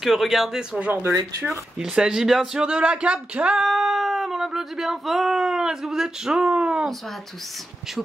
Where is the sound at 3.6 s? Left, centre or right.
Centre.